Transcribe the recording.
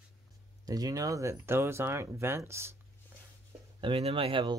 Did you know that those aren't vents? I mean, they might have a